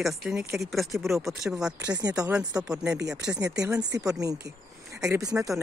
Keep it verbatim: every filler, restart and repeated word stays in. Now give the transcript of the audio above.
Rostliny, které prostě budou potřebovat přesně tohle podnebí a přesně tyhle podmínky. A kdyby jsme to